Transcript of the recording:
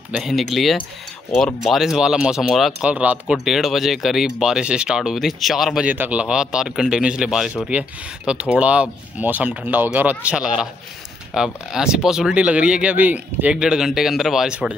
नहीं निकली है और बारिश वाला मौसम हो रहा है। कल रात को 1:30 बजे करीब बारिश स्टार्ट हुई थी, 4 बजे तक लगातार कंटिन्यूसली बारिश हो रही है। तो थोड़ा मौसम ठंडा हो गया और अच्छा लग रहा है। अब ऐसी पॉसिबिलिटी लग रही है कि अभी 1-1.5 घंटे के अंदर बारिश पड़ जाए।